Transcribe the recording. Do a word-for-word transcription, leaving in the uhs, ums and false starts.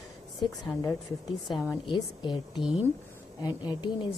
six hundred fifty-seven is eighteen, and eighteen is